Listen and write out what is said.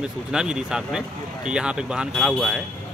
सूचना भी दी साथ में कि यहाँ पे एक वाहन खड़ा हुआ है।